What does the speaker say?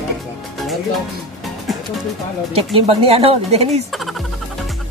Check yung bag ni ano, ni Dennis.